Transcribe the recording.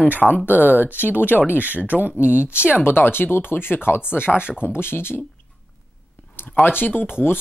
长的基督教历史中，你见不到基督徒去搞自杀式恐怖袭击，而基督徒。